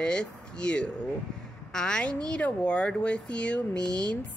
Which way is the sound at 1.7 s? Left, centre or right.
Centre.